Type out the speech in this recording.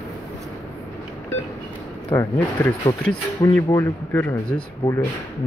Так, некоторые 130 не более купюры, а здесь более.